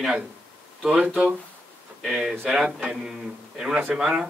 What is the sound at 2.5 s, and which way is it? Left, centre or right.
Speech, centre.